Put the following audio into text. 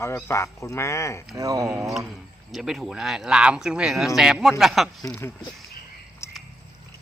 เอาไปฝากคุณแม่ อ๋อ เดี๋ยวไปถูนะลามขึ้นเพลงนะแสบหมดแล้ว